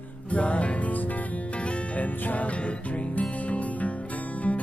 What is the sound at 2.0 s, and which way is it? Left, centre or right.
Music, left.